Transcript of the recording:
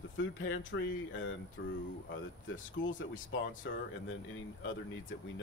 The food pantry and through the schools that we sponsor, and then any other needs that we know.